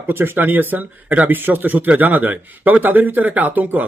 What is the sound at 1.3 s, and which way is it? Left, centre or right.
Speech, right.